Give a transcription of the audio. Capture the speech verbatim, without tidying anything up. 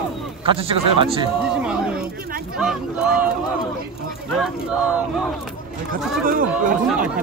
같이 찍으세요, 같이. 같이 찍어요.